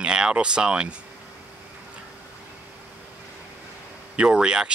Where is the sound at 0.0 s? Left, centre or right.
Centre.